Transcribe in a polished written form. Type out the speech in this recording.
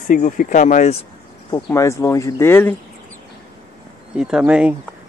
Consigo ficar um pouco mais longe dele. E também.